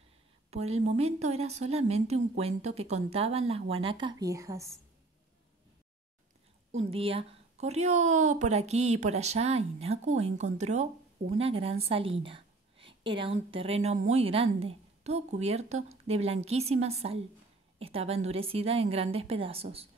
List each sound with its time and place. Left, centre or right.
0.5 s a woman's voice: right
6.8 s a woman's voice: right